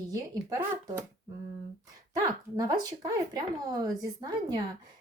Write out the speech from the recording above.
Імператор. Так, на вас чекає прямо зізнання.